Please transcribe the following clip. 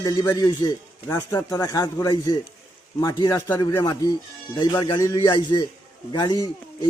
Delivery হয়েছে, রাস্তার তারা খাত করাইছে, মাটি রাস্তার উপরে মাটি, ড্রাইভার গাড়ি লইয়া আইছে, গাড়ি এই।